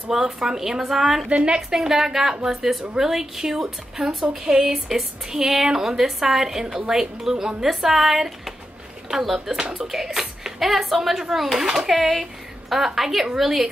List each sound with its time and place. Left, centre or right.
0.1 s speech: centre
1.3 s a woman's voice: right
1.7 s speech: centre